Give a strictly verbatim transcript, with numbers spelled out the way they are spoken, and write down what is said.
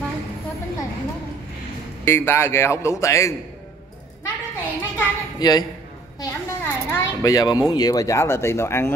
Có tính tiền đó. Người ta kìa không đủ tiền. Nó đưa tiền đây coi. Cái gì? Thì ông đưa tiền đây. Bây giờ bà muốn gì bà trả lại tiền đồ ăn.